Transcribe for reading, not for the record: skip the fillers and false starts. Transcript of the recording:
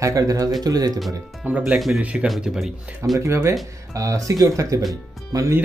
হ্যাকারদের হাতে চলে যেতে পারে, আমরা ব্ল্যাকমেলের শিকার হতে পারি। আমরা কিভাবে সিকিউর থাকতে পারি, মানে।